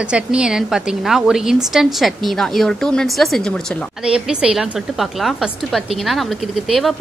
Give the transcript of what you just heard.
சட்னி என்னன்னு பார்த்தீங்கன்னா ஒரு இன்ஸ்டன்ட் சட்னி தான். இது ஒரு 2 மினிட்ஸில் செஞ்சு முடிச்சிடலாம். அதை எப்படி செய்யலாம்னு சொல்லிட்டு பார்க்கலாம். ஃபர்ஸ்ட் பார்த்தீங்கன்னா நம்மளுக்கு இதுக்கு தேவை.